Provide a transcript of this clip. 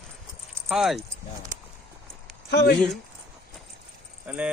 Hi. How are you? અને.